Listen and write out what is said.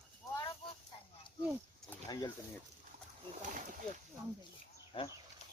বড় বস্তা নিয়ে। ধান জালটা নিয়ে। হ্যাঁ।